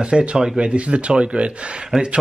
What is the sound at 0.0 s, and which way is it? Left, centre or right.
A man's voice, right.